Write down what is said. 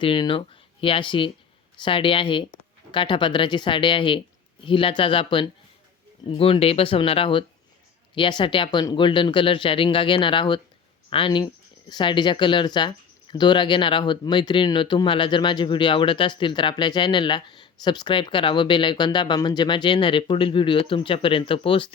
मैत्रिणींनो, ही अशी साडी आहे, काठापदराची साडी आहे. हिलाच आज आपण गोंडे बसवणार आहोत. यासाठी आपण गोल्डन कलरच्या रिंगा घेणार आहोत आणि साडीच्या कलरचा दोरा घेणार आहोत. मैत्रिणींनो, तुम्हाला जर माझे व्हिडिओ आवडत असतील तर आपल्या चॅनलला सबस्क्राईब करा व बेल आयकॉन दाबा, म्हणजे माझे येणारे पुढील व्हिडिओ तुमच्यापर्यंत पोहोचतील.